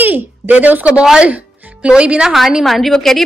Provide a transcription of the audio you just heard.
दे दे उसको ball. Chloe भी ना हार नहीं मान रही, वो कह रही।